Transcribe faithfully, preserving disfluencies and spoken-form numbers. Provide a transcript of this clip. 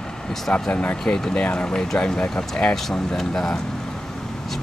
We stopped at an arcade today on our way driving back up to Ashland, and uh,